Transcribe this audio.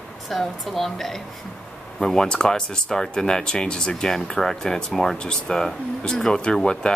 So it's a long day. But once classes start, then that changes again, correct? And it's more just go through what that